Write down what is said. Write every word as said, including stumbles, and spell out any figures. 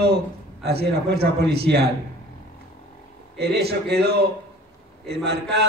Hacia la fuerza policial. En eso quedó enmarcado.